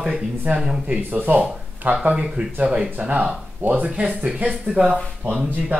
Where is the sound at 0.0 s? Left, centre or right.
Right.